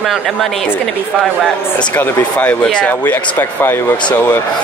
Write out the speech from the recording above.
Amount of money, it's going to be fireworks. It's going to be fireworks. Yeah. We expect fireworks. So.